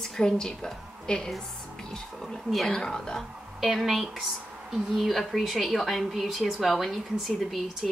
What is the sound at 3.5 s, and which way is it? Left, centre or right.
A woman's voice, centre.